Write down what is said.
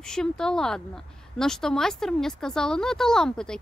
Общем-то, ладно. На что мастер мне сказала, ну это лампы такие.